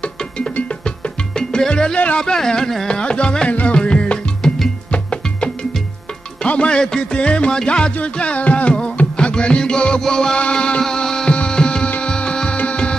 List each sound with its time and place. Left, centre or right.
0.8 s music: centre
2.1 s speech: centre
3.0 s music: left
4.4 s music: centre
4.9 s music: left
8.9 s music: left
10.8 s music: centre; by 12.9 s left